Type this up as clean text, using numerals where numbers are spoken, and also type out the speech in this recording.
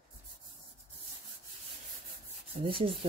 So this is the